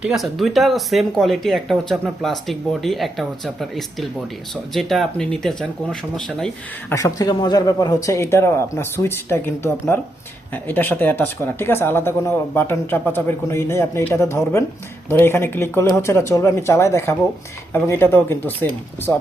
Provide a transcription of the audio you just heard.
ঠিক আছে, দুইটার সেম কোয়ালিটি, একটা হচ্ছে আপনার প্লাস্টিক বডি, একটা হচ্ছে আপনার steel body. So যেটা আপনি নিতে চান কোনো সমস্যা নাই। আর সবথেকে মজার ব্যাপার হচ্ছে এটার আপনার সুইচটা কিন্তু আপনার এটার সাথে অ্যাটাচ করা, ঠিক আছে? আলাদা কোনো বাটন চাপাচাপের কোনো ই নেই। আপনি এটাতে ধরবেন, ধরে এখানে ক্লিক করলে হচ্ছে এটা চলবে। আমি চালাই দেখাবো, এবং এটাতেও কিন্তু সেম। সো